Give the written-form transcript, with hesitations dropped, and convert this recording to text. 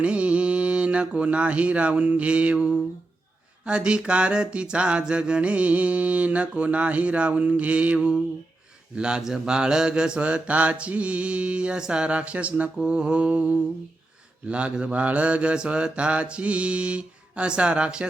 नको नाही राहून घेऊ. अधिकार तिचा जगणे नको नाही राहून घेऊ. लाज बाळग स्वतःची, असा राक्षस नको होऊ. लाज बाळग स्वतःची, असा राक्षस.